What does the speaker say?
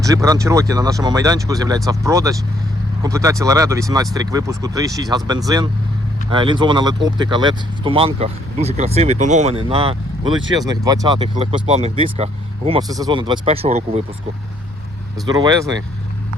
Джип Grand Cherokee на нашому майданчику з'являється в продаж. Комплектація Laredo, 18 рік випуску, 3,6 газ бензин, лінзована LED-оптика, LED в туманках, дуже красивий, тонований на величезних 20-х легкосплавних дисках. Гума всесезонна 21-го року випуску. Здоровезний.